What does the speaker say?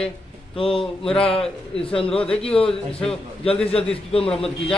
तो मेरा इनसे अनुरोध है कि वो जल्दी से जल्दी इसकी कोई मरम्मत की जाए।